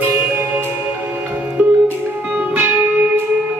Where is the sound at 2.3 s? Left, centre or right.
Right.